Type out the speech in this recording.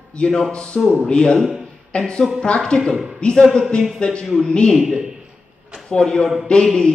So real and so practical. These are the things that you need for your daily.